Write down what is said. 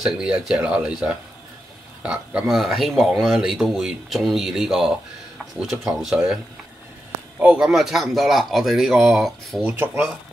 色呢一隻啦，理想。啊，咁啊，希望咧你都會中意呢個腐竹糖水啊。好，咁啊，差唔多啦，我哋呢個腐竹啦。